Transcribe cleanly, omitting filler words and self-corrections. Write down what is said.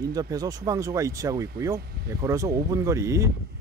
인접해서 소방서가 위치하고 있고요. 걸어서 5분 거리.